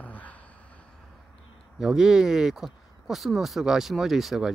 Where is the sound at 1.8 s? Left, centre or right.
Centre.